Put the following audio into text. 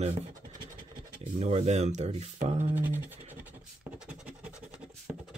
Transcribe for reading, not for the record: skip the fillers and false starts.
Of ignore them. 35.